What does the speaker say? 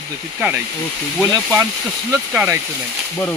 पद्धतीत काढायचं. ओलं पान कसलंच काढायचं नाही. बरोबर.